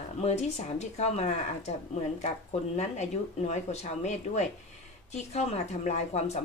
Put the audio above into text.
มือที่สามที่เข้ามาอาจจะเหมือนกับคนนั้นอายุน้อยกว่าชาวเมษด้วย ที่เข้ามาทำลายความสัม